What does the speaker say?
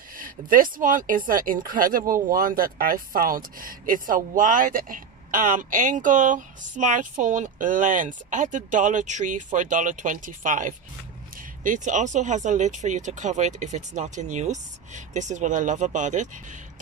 This one is an incredible one that I found. It's a wide angle smartphone lens at the Dollar Tree for $1.25. It also has a lid for you to cover it if it's not in use. This is what I love about it.